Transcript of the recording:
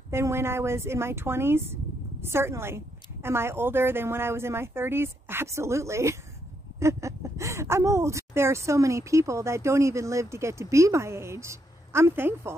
Than when I was in my 20s? Certainly. Am I older than when I was in my 30s? Absolutely. I'm old. There are so many people that don't even live to get to be my age. I'm thankful.